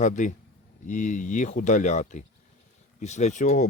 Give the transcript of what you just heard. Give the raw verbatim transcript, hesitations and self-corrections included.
І їх удаляти. Після цього.